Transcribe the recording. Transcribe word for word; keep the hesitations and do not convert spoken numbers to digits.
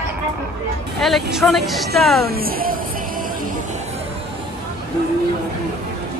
Electronics Town.